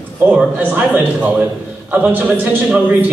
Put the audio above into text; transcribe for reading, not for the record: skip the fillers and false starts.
Or, as I like to call it, a bunch of attention-hungry